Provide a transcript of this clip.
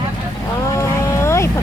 โอ้ย